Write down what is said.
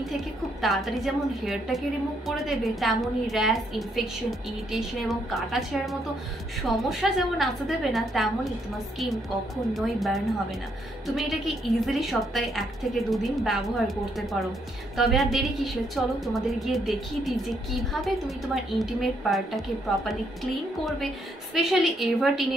থেকে খুব তাড়াতাড়ি যেমন হেয়ারটাকে রিমুভ করে দেবে, তেমনই rash, infection, irritation এবং কাটা ছেঁড়ার মতো সমস্যা যেমন আসতে দেবে না, তেমনই তোমার স্কিন কখনোই বার্ন হবে না। তুমি এটাকে ইজিলি সপ্তাহে 1 থেকে 2 দিন ব্যবহার করতে পারো। তবে আর দেরি কিসের, চলো তোমাদের গিয়ে দেখিয়ে দিই যে কিভাবে তুমি তোমার ইন্টিমেট পার্টটাকে প্রপারলি ক্লিন করবে, স্পেশালি এভার।